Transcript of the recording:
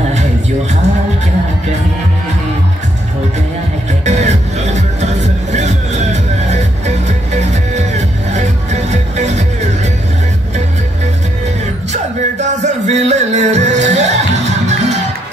है जो हाल क्या कहें, हो गया है क्या। चल बेटा सेल्फी ले ले रे।